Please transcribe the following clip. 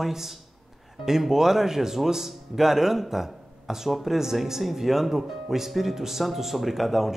Embora Jesus garanta a sua presença enviando o Espírito Santo sobre cada um de